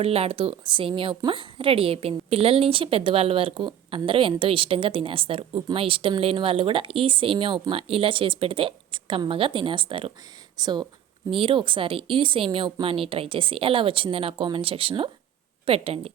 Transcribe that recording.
ఆడుతూ సేమియా ఉప్మా రెడీ అయిపోయింది. పిల్లల నుంచి పెద్దవాళ్ళ వరకు అందరూ ఎంతో ఇష్టంగా తినేస్తారు. ఉప్మా ఇష్టం లేని వాళ్ళు కూడా ఈ సేమియా ఉప్మా ఇలా చేసి పెడితే కమ్మగా తినేస్తారు. సో మీరు ఒకసారి ఈ సేమియా ఉప్మాని ట్రై చేసి ఎలా వచ్చిందో నా కామెంట్ సెక్షన్లో పెట్టండి.